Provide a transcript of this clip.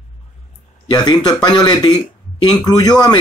Giacinto Spagnoletti incluyó a